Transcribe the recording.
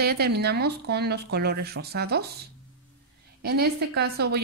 Ya terminamos con los colores rosados. En este caso voy